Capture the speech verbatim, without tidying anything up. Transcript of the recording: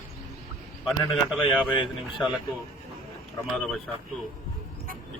పన్నెండు గంటల యాభై ఐదు నిమిషాలకు ప్రమాదవశాత్తు.